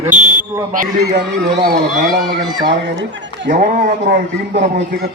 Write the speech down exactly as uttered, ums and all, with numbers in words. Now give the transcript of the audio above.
కానీ లేదా వాళ్ళ మేడంలో కానీ సార్ కానీ ఎవరో ఒకరు వాళ్ళ టీం తరపున వచ్చి.